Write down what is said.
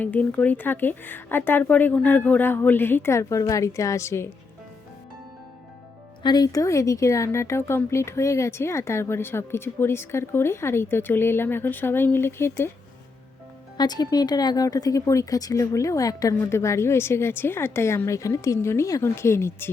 দিন করেই থাকে, আর তারপরে ওনার ঘোরা হলেই তারপর বাড়িতে আসে। আর এই তো এদিকে রান্নাটাও কমপ্লিট হয়ে গেছে, আর তারপরে সব কিছু পরিষ্কার করে আর এই তো চলে এলাম এখন সবাই মিলে খেতে। আজকে মেয়েটার 11টা থেকে পরীক্ষা ছিল বলে ও 1টার মধ্যে বাড়িও এসে গেছে, আর তাই আমরা এখানে তিনজনেই এখন খেয়ে নিচ্ছি।